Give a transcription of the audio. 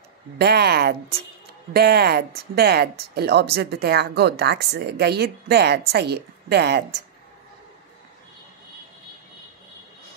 Bad، bad، bad. ال opposite بتاع good، عكس جيد، bad سيء، bad.